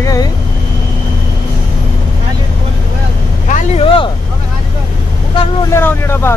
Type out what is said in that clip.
है? खाली हो, उता लोड लिएर आउने डब्बा।